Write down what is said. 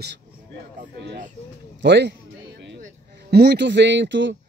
Oi? Muito vento.